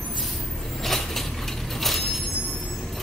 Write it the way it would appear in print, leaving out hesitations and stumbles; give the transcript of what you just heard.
(no speech)